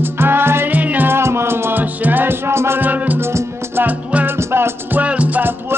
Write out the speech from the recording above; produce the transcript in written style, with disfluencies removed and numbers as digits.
Alina, manman, chèche yon bagay. Batwèl, batwèl, batwèl.